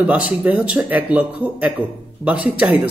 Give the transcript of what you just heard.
বার্ষিক ব্যয় হচ্ছে 1 লক্ষ একক, বার্ষিক চাহিদা।